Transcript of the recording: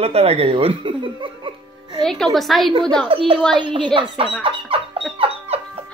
Talaga yun? Eh, ikaw basahin mo daw. EYES. Sira.